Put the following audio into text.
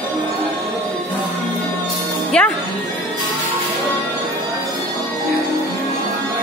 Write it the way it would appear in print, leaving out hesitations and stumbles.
Yeah.